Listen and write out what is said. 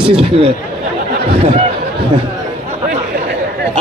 Season में।